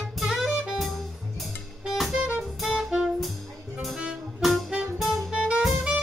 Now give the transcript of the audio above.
(no speech)